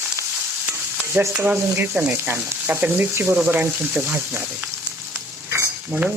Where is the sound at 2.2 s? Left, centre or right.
Right.